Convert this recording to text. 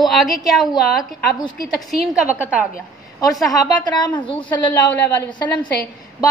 तो आगे क्या हुआ कि अब उसकी तकसीम का वक़्त आ गया और सहाबा कराम हजूर सल्लल्लाहु अलैहि वसल्लम से।